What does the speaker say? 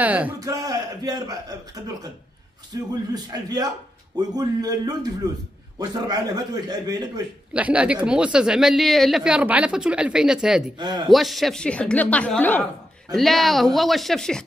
يقول لك راه فيها أربع قد القد، خصو يقول الفلوس شحال فيها ويقول اللون د الفلوس، واش 4000 واش الألفينات واش. لا حنا هذيك موسى زعما اللي لا فيها 4000 ولا الألفينات هذه. واش شاف شي حد اللي طاحت له؟ لا هو واش شاف شي حد.